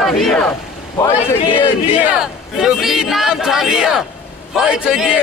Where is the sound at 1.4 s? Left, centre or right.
Centre.